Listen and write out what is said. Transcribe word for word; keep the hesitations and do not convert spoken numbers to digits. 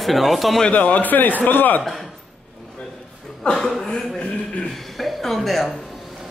Filho, olha o tamanho dela, olha a diferença, todo lado. Pernão dela.